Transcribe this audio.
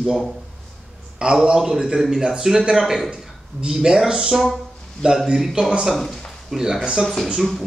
All'autodeterminazione terapeutica, diverso dal diritto alla salute. Quindi la Cassazione sul punto.